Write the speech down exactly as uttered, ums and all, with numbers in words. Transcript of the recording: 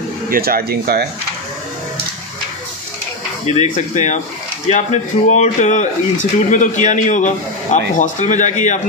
ये चार्जिंग का है। ये देख सकते हैं आप। ये आपने थ्रू आउट इंस्टीट्यूट में तो किया नहीं होगा, आप हॉस्टल में जाके ये आपने।